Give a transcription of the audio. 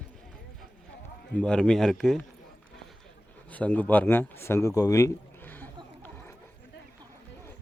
ரொம்ப அருமையாக இருக்குது. சங்கு பாருங்கள், சங்கு கோவில்.